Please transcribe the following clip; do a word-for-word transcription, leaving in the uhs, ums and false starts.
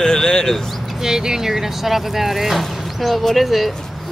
It is. Yeah, you do, and you're gonna shut up about it. Uh, what is it?